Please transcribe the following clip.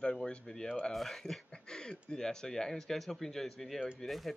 Bed Wars video. Yeah, so yeah, anyways guys, hope you enjoyed this video. If you did, hit